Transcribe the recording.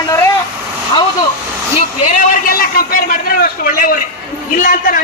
ಹೌದು, ನೀವು ಬೇರೆಯವ್ರಿಗೆಲ್ಲ ಕಂಪೇರ್ ಮಾಡಿದ್ರೆ ಅಷ್ಟು ಒಳ್ಳೆಯವರೇ ಇಲ್ಲ ಅಂತ ನಾನು.